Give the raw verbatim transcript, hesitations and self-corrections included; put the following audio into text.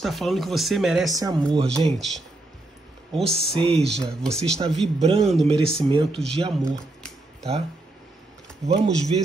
Está falando que você merece amor, gente. Ou seja, você está vibrando o merecimento de amor, tá? Vamos ver.